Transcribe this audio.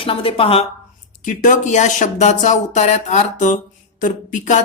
प्रश्नामध्ये पहा, कीटक या शब्दाचा उतार्यात अर्थ, तर पिका.